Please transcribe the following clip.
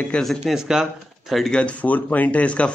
कर सकते हैं। इसका थर्ड के बाद फोर्थ पॉइंट है इसका।